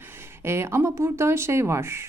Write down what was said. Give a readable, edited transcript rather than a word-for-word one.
Ama burada şey var.